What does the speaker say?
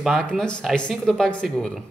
Máquinas, as 5 do PagSeguro.